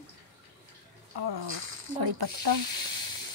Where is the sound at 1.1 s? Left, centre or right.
Right.